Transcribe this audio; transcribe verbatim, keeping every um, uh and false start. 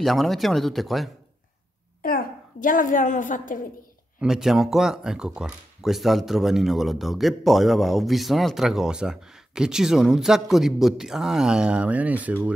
Pigliamola, mettiamole tutte qua, eh. No, già l'abbiamo fatte vedere. Mettiamo qua, ecco qua, quest'altro panino con l'hot dog. E poi, papà, ho visto un'altra cosa, che ci sono un sacco di bottiglie. Ah, maionese pure.